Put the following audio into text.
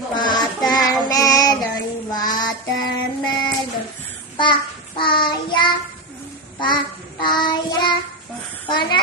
Watermelon, watermelon, papaya, papaya, banana.